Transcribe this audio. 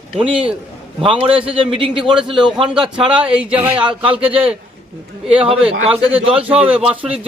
উনি ভাঙড়ে এসে যে মিটিংটি করেছিল, ওখানকার ছাড়া এই জায়গায় কালকে যে এ হবে, কালকে যে জলসা হবে, বাৎসরিক।